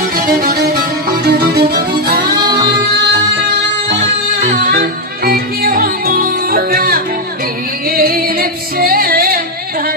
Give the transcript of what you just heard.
Εκεί ο Μούγα είναι ψέτα.